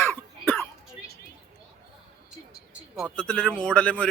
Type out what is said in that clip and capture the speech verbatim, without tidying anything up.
മൊത്തത്തിലൊരു മൂടലും ഒരു.